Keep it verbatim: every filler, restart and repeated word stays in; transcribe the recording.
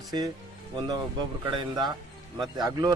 ಒಂದು ಒಬ್ಬೊಬ್ರ ಕಡೆಯಿಂದ ಮತ್ತು ಹಗಲು.